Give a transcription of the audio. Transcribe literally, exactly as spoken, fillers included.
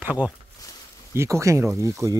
파고 이 곡행으로 이,